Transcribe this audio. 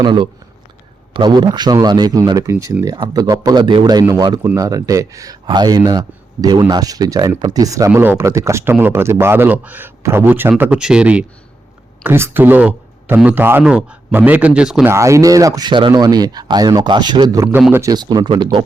ప్రభు రక్షణలో అనేకులు నడిపించింది. అంత గొప్పగా దేవుడు ఆయన్ని వాడుకున్నారంటే ఆయన దేవుణ్ణి ఆశ్రయించారు. ఆయన ప్రతి శ్రమలో, ప్రతి కష్టంలో, ప్రతి బాధలో ప్రభు చెంతకు చేరి క్రీస్తులో తన్ను తాను మమేకం చేసుకుని ఆయనే నాకు శరణు అని ఆయనను ఒక ఆశ్రయ దుర్గముగా చేసుకున్నటువంటి గొప్ప.